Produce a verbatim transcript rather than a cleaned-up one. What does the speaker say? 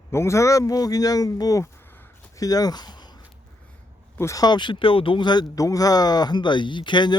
농사가 뭐 그냥 뭐 그냥 뭐 사업 실패하고 농사 농사한다 이 개념.